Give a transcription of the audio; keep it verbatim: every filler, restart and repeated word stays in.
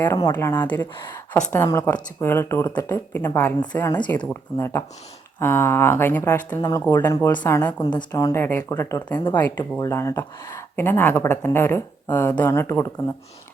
വേറെ മോഡലാണ്. ആദ്യം ഒരു ഫസ്റ്റ് നമ്മൾ കുറച്ച് പേൾ ഇട്ട് കൊടുത്തിട്ട് പിന്നെ ബാലൻസ് ആണ് ചെയ്ത് കൊടുക്കുന്നത് കേട്ടോ. കഴിഞ്ഞ പ്രാവശ്യത്തിൽ നമ്മൾ ഗോൾഡൻ ബോൾസാണ് കുന്തൻ സ്റ്റോണിന്റെ ഇടയിൽ കൂടെ ഇട്ട് കൊടുത്തത്. ഇത് വൈറ്റ് ബോൾഡാണ് കേട്ടോ. പിന്നെ നാഗപ്പടത്തിന്റെ ഒരു ഇതാണ് ഇട്ട് കൊടുക്കുന്നത്.